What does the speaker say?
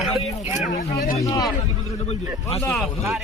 15.